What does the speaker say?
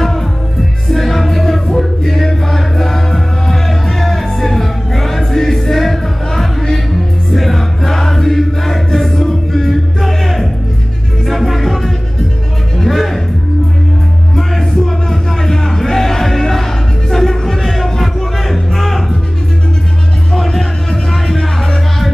Se la m rete fout gen vibe la. Se la m grandi, se la m lavi, se la m ta viv mete souf. Tande! Se pa konnen. Hey! Maestro nan kay la. Se pa konnen yo pa konnen. Ah! Onè nan kay la.